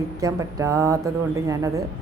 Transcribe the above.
സഹിക്കാൻ പറ്റാത്തത് കൊണ്ട് ഞാനത്.